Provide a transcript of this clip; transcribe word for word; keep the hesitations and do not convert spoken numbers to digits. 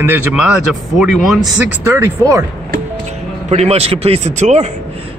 And there's your mileage of forty-one six thirty-four. Pretty much completes the tour.